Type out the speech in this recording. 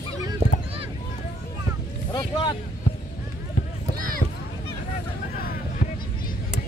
Terus kuat.